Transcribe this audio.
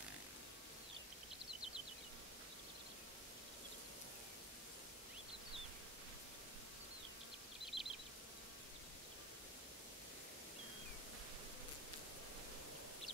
(no speech)